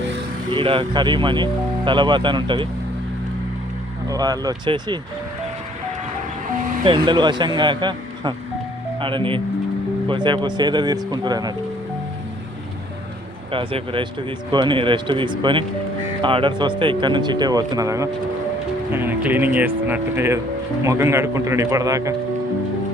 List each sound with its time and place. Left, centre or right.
0.5 s speech: centre
4.1 s speech: centre
6.8 s speech: right
13.5 s speech: right